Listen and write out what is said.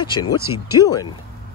What's he doing?